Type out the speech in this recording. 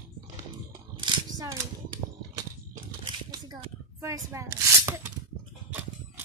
Sorry. Let's go. First battle.